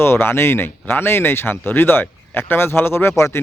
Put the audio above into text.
রানেই নেই, রানেই নেই শান্ত। হৃদয় একটা ম্যাচ ভালো করবে, পরে তিন।